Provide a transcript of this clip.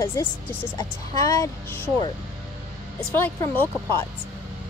Because this just is a tad short. It's for moka pots.